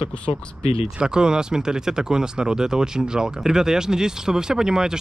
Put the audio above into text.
Кусок спилить. Такой у нас менталитет, такой у нас народ. Это очень жалко. Ребята, я же надеюсь, что вы все понимаете,